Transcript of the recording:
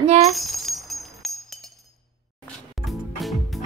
Nha.